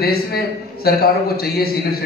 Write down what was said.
देश में सरकारों को चाहिए सीनियर।